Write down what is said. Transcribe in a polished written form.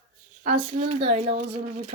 Aslı'nın da öyle uzun bir.